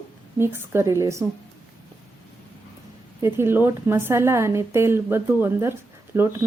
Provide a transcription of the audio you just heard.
Mix કરી લેશું, જેથી લોટ, મસાલા અને તેલ બધું અંદર લોટમાં.